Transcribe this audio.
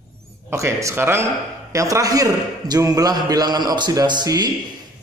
Oke, sekarang yang terakhir, jumlah bilangan oksidasi.